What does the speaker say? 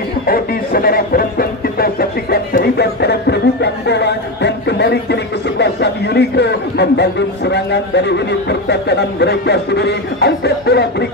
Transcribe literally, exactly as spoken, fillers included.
Odi saudara penonton, kita saksikan terlibat pada perebutan bola dan kembali kini kesebelasan Unico membangun serangan dari lini pertahanan mereka sendiri. Angkat bola.